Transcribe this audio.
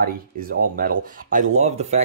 Is all metal. I love the fact